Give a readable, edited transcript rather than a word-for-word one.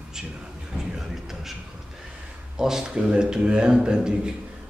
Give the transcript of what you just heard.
csinálni a kiállításokat. Azt követően pedig